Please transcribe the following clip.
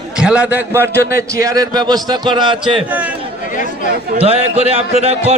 খেলা দেখবার জন্য চেয়ারের ব্যবস্থা করা আছে, দয়া করে আপনারা।